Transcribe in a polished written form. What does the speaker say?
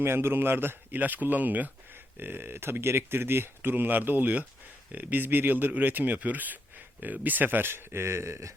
Durumlarda ilaç kullanılmıyor. Tabii gerektirdiği durumlarda oluyor. Biz bir yıldır üretim yapıyoruz. Bir sefer.